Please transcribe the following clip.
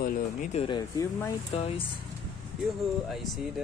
Follow me to review my toys. Yuhu, I see the